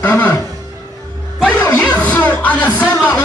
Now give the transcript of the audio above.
Amen. Kwa hiyo Yesu anasema.